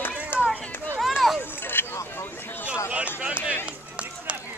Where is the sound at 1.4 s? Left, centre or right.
Left.